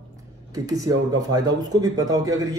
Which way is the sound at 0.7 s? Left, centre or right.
Centre.